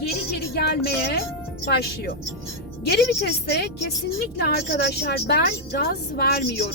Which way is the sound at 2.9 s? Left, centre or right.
Left.